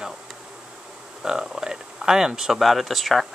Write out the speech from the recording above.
Oh, wait. I am so bad at this trackpad.